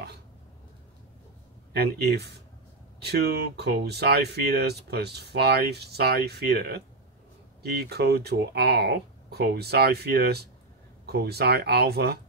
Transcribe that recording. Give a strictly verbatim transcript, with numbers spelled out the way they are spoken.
And if two cosine theta plus five sine theta equal to r cosine theta cosine alpha.